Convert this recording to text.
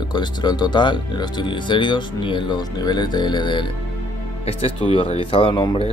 El colesterol total, ni los triglicéridos, ni en los niveles de LDL. Este estudio realizado en hombres.